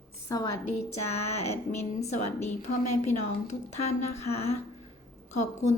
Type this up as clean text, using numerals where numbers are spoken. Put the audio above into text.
สวัสดีจ้าแอดมิน สวัสดีพ่อแม่พี่น้องทุกท่านนะคะ ขอบคุณ